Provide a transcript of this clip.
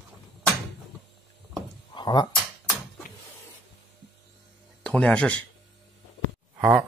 好了，通电试试。好。